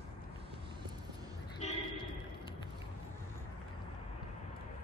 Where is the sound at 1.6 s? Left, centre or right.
Centre.